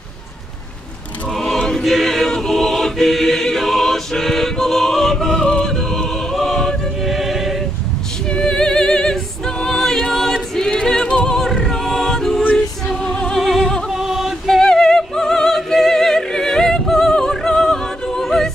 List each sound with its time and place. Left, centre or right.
1.3 s choir: centre
6.3 s choir: centre
7.0 s music: centre
8.3 s music: centre
11.3 s music: centre
12.9 s music: centre
13.4 s music: centre
13.9 s a sound: centre
14.4 s music: centre